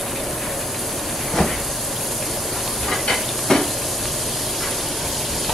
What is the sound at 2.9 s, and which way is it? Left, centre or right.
Hiss, centre.